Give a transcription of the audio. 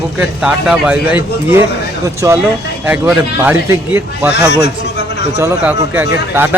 কাকুকে tata bye bye দিয়ে তো চলো একবারে বাড়িতে গিয়ে কথা বলছি। তো চলো কাকুকে আগে টাটা।